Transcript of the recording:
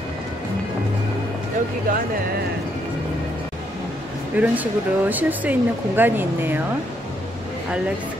여기가 안에 이런 식으로 쉴 수 있는 공간이 있네요. 알렉스.